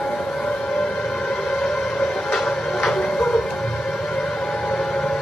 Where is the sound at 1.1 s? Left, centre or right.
Centre.